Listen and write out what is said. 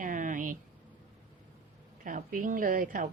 ไง ขาวปิ้งเลยขาว